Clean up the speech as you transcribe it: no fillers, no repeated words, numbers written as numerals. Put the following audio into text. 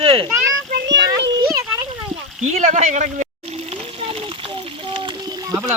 கீழே தான் கிடக்குது. மாப்பிள.